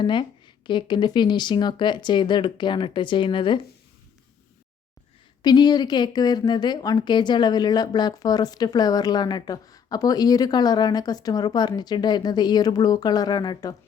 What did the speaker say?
തന്നെ കേക്കിന്റെ ഫിനിഷിങ്ങൊക്കെ ചെയ്തെടുക്കുകയാണ് കേട്ടോ ചെയ്യുന്നത്. പിന്നെ ഈ ഒരു കേക്ക് വരുന്നത് 1 kg അളവിലുള്ള ബ്ലാക്ക് ഫോറസ്റ്റ് ഫ്ലേവറിലാണ് കേട്ടോ. അപ്പോൾ ഈ ഒരു കളറാണ് കസ്റ്റമർ പറഞ്ഞിട്ടുണ്ടായിരുന്നത്, ഈ ഒരു ബ്ലൂ കളറാണ് കേട്ടോ.